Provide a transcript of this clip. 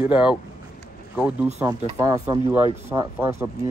Get out, go do something, find something you like, find something you